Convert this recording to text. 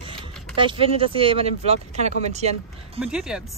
Vielleicht findet das hier jemand im Vlog, kann er kommentieren. Kommentiert jetzt.